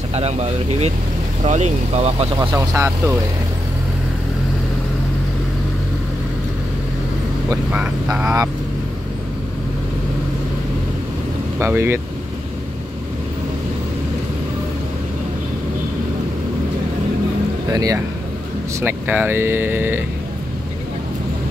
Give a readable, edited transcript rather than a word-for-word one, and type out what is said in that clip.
Sekarang Mbak Wiwit rolling bawa 001 ya. Wih, mantap Mbak Wiwit. Dan ya, snack dari.